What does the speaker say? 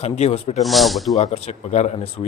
ખાનગી હોસ્પિટલમાં વધુ આકર્ષક પગાર અને સુવિધા.